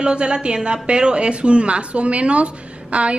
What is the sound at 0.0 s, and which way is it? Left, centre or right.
A woman's voice, right.